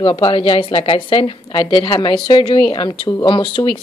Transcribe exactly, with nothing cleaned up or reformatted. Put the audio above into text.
Do apologize. Like I said, I did have my surgery. I'm two almost two weeks.